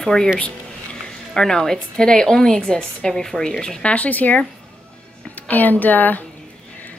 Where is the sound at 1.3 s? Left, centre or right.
Centre.